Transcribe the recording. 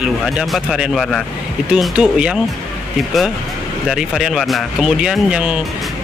Ada 4 varian warna. Itu untuk yang tipe dari varian warna. Kemudian yang